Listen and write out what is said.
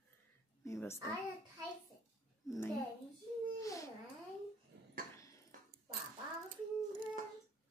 नहीं बसता। नहीं।